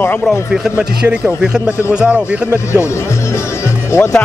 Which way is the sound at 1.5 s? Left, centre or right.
Centre.